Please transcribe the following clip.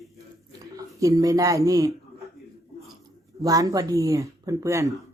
กินไม่ได้นี่ หวานพอดีเพื่อนๆ